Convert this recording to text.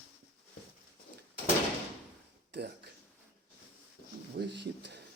Так. Вихід.